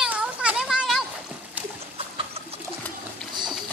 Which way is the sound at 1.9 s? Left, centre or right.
Centre.